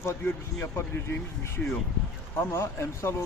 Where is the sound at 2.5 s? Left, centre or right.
Left.